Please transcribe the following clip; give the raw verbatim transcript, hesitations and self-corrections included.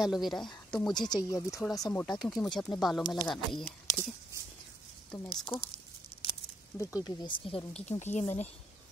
Aloe vera है, तो मुझे चाहिए अभी थोड़ा सा मोटा, क्योंकि मुझे अपने बालों में लगाना ही है, ठीक है। तो मैं इसको बिल्कुल भी वेस्ट नहीं करूँगी, क्योंकि ये मैंने।